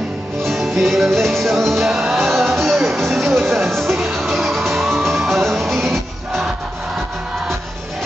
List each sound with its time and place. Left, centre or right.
0.4 s music: centre